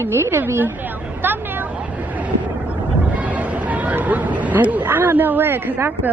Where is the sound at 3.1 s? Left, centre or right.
Right.